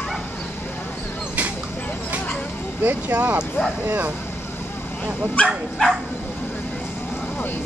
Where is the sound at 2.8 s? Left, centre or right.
Right.